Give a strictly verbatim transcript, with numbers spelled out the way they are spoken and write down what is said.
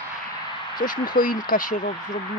Coś mi choinka się zrobiła.